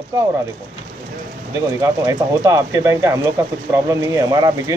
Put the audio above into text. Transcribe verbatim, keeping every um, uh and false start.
का हो रहा देखो देखो दिखाता हूँ, ऐसा होता आपके बैंक का, हम लोग का कुछ प्रॉब्लम नहीं है, हमारा मशीन।